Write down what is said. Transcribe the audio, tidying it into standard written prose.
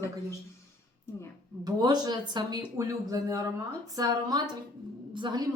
Звісно. Ні. Боже, це мій улюблений аромат. Це аромат взагалі.